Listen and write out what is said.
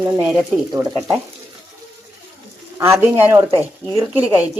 ഒന്ന് നിരത്തി ഇട്ട് കൊടുക്കട്ടെ. ആദ്യം ഞാൻ ഓർത്തേ ഈർക്കിൽ കയറ്റി.